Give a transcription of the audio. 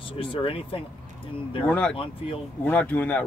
Is there anything in there on field? We're not doing that.